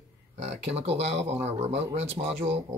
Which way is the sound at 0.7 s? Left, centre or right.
Right.